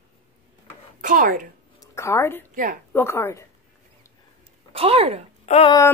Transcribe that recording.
Card. Card? Yeah. What card? Card.